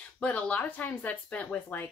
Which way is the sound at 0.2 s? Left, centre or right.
Centre.